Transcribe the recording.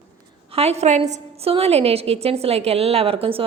Hi friends, Suma Linesh കിച്ചൺസിലേക്ക് എല്ലാവർക്കും.